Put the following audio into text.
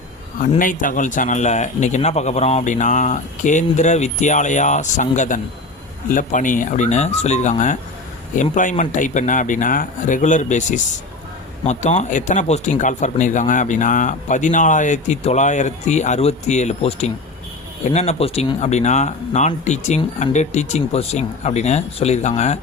அன்னை தகவல் சேனலில் இன்றைக்கி என்ன பார்க்க போகிறோம் அப்படின்னா, கேந்திரிய வித்யாலயா சங்கதன் இல்லை பணி அப்படின்னு சொல்லியிருக்காங்க. எம்ப்ளாய்மெண்ட் டைப் என்ன அப்படின்னா ரெகுலர் பேசிஸ். மொத்தம் எத்தனை posting call for பண்ணியிருக்காங்க அப்படின்னா 14,967 போஸ்டிங். என்னென்ன போஸ்டிங் அப்படின்னா நான் teaching and teaching posting அப்படின்னு சொல்லியிருக்காங்க.